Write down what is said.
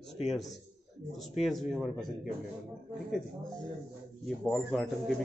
Spheres, तो spheres भी हमारे पास इनके अवेलेबल है, ठीक है जी। ये बॉल कार्टन के भी।